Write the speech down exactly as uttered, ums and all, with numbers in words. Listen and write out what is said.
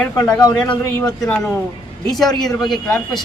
ಹೇಳ್ಕೊಂಡಾಗ ಅವ್ರು ಏನಂದ್ರು, ಇವತ್ತು ನಾನು ಡಿ ಸಿ ಅವರಿಗೆ ಇದ್ರ ಬಗ್ಗೆ ಕ್ಲಾರಿಫಿಕೇಶನ್.